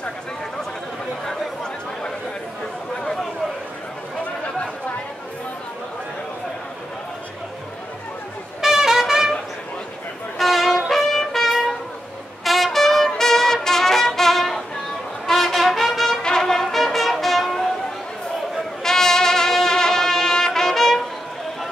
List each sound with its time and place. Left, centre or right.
1.2 s chatter: centre
8.5 s music: centre
10.3 s music: centre
15.2 s brass instrument: centre
18.8 s music: centre